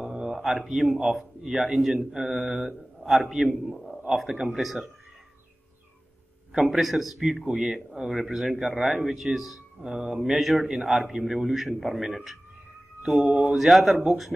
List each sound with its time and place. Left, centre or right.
0.0 s a sound: centre
0.7 s speech: centre
3.7 s a sound: centre
4.1 s speech: centre
6.5 s speech: centre
13.1 s speech: right
13.6 s speech: centre